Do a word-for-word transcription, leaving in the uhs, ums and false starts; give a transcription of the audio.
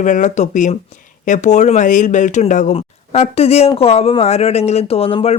വെള്ളത്തൊപ്പിയും. എപ്പോഴും അരയിൽ ബെൽറ്റുണ്ടാകും. അത്യധികം കോപം ആരോടെങ്കിലും തോന്നുമ്പോൾ.